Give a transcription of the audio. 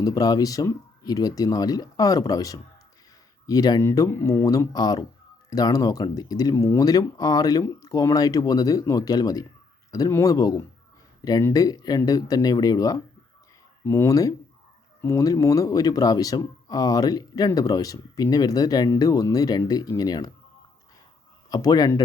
പ്രാവശ്യം, 24-ൽ 6 പ്രാവശ്യം. ഈ 2ഉം 3ഉം 6ഉം ഇതാണ് നോക്കേണ്ടത്. ഇതിൽ 3ലും 6ലും കോമൺ ആയിട്ട് പോകുന്നത് നോക്കിയാൽ മതി. അതിൽ 3 പോകും. 2 2 തന്നെ ഇവിടെ ഇടുക. 3 3-ൽ 3 ഒരു പ്രാവശ്യം, 6-ൽ 2 പ്രാവശ്യം. പിന്നെ വരുന്നത് 2 1 2 ഇങ്ങനെയാണ്. അപ്പോൾ 2.